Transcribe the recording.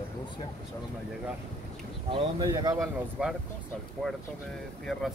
Rusia empezaron a llegar. ¿A dónde llegaban los barcos? Al puerto de Tierra.